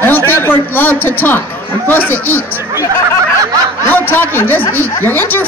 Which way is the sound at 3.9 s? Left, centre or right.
Left.